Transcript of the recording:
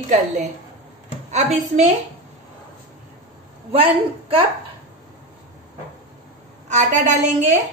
कर लें। अब इसमें 1 कप आटा डालेंगे।